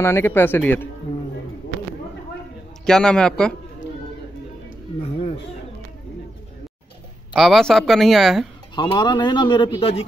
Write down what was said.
बनाने के पैसे लिए थे। क्या नाम है आपका? महेश। आवास आपका नहीं आया है? हमारा नहीं ना, मेरे पिताजी।